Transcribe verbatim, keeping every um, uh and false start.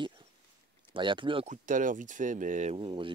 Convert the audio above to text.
Bah, il n'y a plus un coup de tout à l'heure vite fait, mais bon, j'ai